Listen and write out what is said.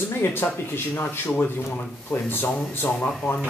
It make it tough because you're not sure whether you want to play zone up on